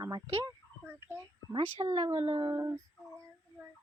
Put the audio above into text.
আমাকে মাশাআল্লাহ বলো।